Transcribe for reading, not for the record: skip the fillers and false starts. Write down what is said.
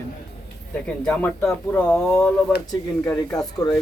দেখেন জামাটা পুরো all over chicken curry কাজ করা।